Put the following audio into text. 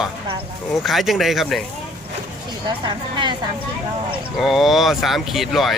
โอ้ ขายจังใดครับเนี่ย ขีดละ 35 3 ขีด 100 อ๋อ 3 ขีด 100